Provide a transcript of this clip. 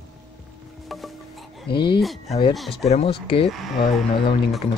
Y a ver, esperemos que... Ay, no es la única que nos